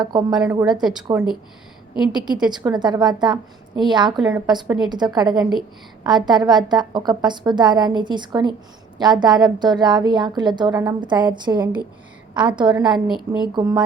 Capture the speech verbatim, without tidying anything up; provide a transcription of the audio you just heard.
కొమ్మలను కూడా తెచ్చుకోండి. ఇంటికి తెచ్చుకున్న తర్వాత ఈ ఆకులను పసుపు నీటితో కడగండి. ఆ తర్వాత ఒక పసుపు దారాన్ని తీసుకొని ఆ దారంతో రావి ఆకుల తోరణం తయారు చేయండి. ఆ తోరణాన్ని మీ గుమ్మ.